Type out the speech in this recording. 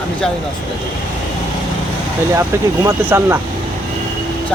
আমি জানি না আসলে। তাহলে আপনি কি ঘুমাতে চান না?